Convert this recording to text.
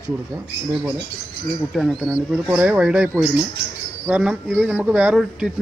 കൊടുക്കുക. അതേപോലെ ഈ കുട്ടി അങ്ങനെ തന്നെയാണ്. ഇപ്പോൾ ഇത് കുറേ വൈഡായി പോയിരുന്നു. കാരണം ഇത് നമുക്ക് വേറൊരു ട്രീറ്റ്മെൻറ്റ്.